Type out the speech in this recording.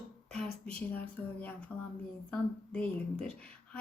Ters bir şeyler söyleyen falan bir insan değilimdir.